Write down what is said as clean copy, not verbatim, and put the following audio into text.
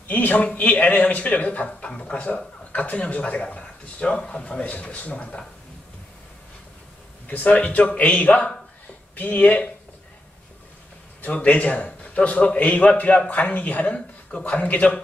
이 N의 형식을 여기서 반복해서 같은 형식으로 가져간다 뜻이죠. Confirmation, 순응한다. 그래서 이쪽 A가 B에 저 내재하는, 또 서로 A와 B가 관계하는 그 관계적.